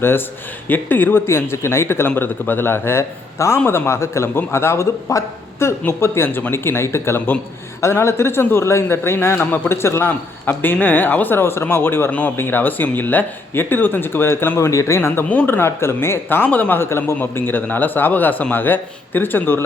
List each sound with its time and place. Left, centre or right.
0.7 s a man's voice: left
15.3 s a man's voice: left